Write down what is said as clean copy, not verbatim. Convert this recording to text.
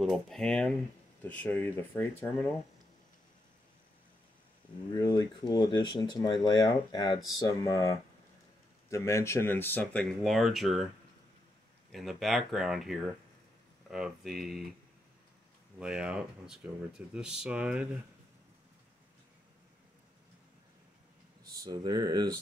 Little pan to show you the freight terminal. Really cool addition to my layout. Add some dimension and something larger in the background here of the layout. Let's go over to this side. So there is